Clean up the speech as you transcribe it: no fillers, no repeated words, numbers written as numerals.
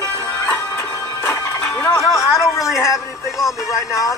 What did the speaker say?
You know, no, I don't really have anything on me right now.